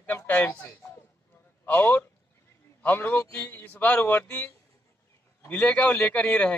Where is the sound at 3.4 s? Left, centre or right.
Left.